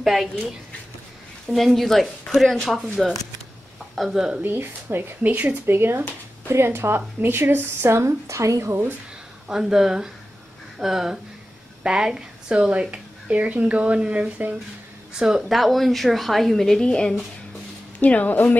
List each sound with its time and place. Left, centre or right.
0.0 s speech: centre
1.5 s speech: centre
4.4 s speech: right
5.2 s speech: right
8.0 s a woman's voice: right
9.5 s a woman's voice: centre
18.0 s a woman's voice: left